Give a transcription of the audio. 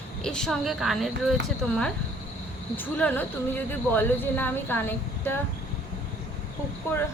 এর সঙ্গে কানের রয়েছে তোমার ঝুলানো। তুমি যদি বলো যে না, আমি কানেরটা হুক করে।